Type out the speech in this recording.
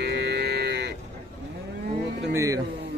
Boa primeira.